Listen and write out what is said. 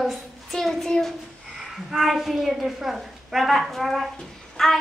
Țiu, țiu. I Phileas the Frog. Rabbit, rabbit. I.